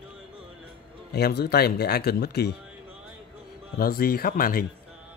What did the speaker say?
Anh em giữ tay một cái icon bất kỳ, nó di khắp màn hình.